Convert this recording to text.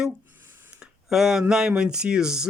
Найманці з